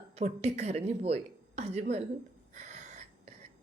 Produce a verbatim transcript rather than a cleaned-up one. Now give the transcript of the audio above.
പൊട്ടിക്കരഞ്ഞു പോയി. അജ്മൽ.